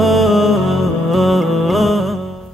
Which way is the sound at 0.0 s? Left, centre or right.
Centre.